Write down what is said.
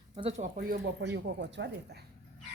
મને તો ચોપડીઓ બોપડીઓ કોક વાંચવા દેતા.